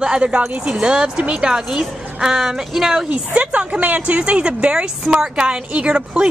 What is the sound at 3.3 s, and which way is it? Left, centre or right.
A woman's voice, right.